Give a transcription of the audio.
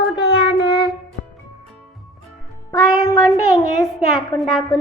പോവുകയാണ്. പഴം കൊണ്ട് എങ്ങനെ സ്നാക്ക് ഉണ്ടാക്കുന്നു.